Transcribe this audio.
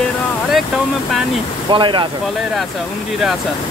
हरेक ठाउँमा पानी पलाइरहेछ, उम्रिरहेछ।